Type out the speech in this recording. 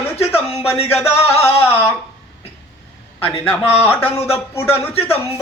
అనుచితంబని గదా, అని మాటను దప్పుటనుచితంబ.